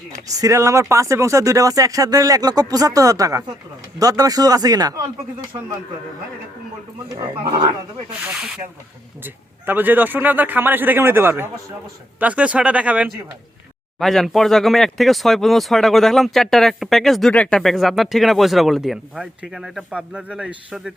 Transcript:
Serial number 5 এবং 6 দুইটা বাচ্চা একসাথে নিলে 1,75,000 টাকা। 75,000। দরদামের সুযোগ আছে কিনা? অল্প কিছু সম্মান করবে ভাই, এটা কুম্বল টুম্বল দিয়ে বাচ্চা শোনা যাবে, এটা দর্শক খেয়াল করতে হবে। জি, তারপর যে দর্শক আপনার খামার এসে দেখে নিতে পারবে। অবশ্যই অবশ্যই। তো আজকে 6টা দেখাবেন। জি ভাই। ভাইজান, পর্যায়ক্রমে 1 থেকে 6 পর্যন্ত 6টা করে দেখলাম, 4টার একটা প্যাকেজ, 2টা একটা প্যাকেজ। আপনার ঠিকানা পয়সাটা বলে দিন। ভাই ঠিকানা এটা পাবনা জেলা ঈশ্বরদী।